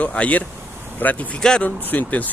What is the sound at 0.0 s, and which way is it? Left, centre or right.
Speech, left.